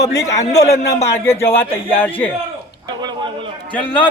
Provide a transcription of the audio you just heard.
Public આંદોલનના માર્ગે જવા તૈયાર છે. છેલ્લા.